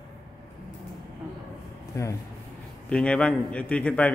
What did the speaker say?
ใช่เป็นไงบ้างยายตีขึ้นไป